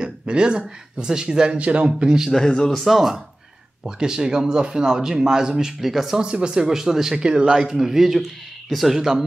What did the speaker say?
Beleza? Se vocês quiserem tirar um print da resolução, ó, porque chegamos ao final de mais uma explicação. Se você gostou, deixa aquele like no vídeo, que isso ajuda.